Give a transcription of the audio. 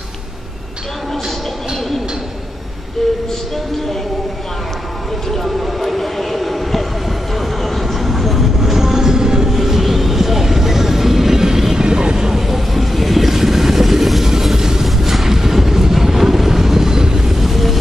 Dames en heren, de sneltrein naar Rotterdam Markeijen en Dordrecht van 12:54 vertrekt over ongeveer.